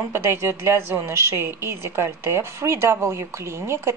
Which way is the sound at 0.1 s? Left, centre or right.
Right.